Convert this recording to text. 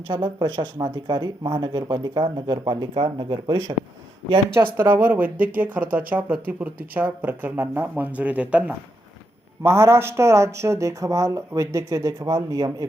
संचालक, प्रशासनाधिकारी, महानगरपालिका, नगरपालिका, नगरपरिषद यांच्या स्तरावर वैद्यकीय खर्चाच्या प्रतिपूर्तीच्या प्रकरणांना मंजुरी देताना महाराष्ट्र राज्य वैद्यकीय देखभाल नियम.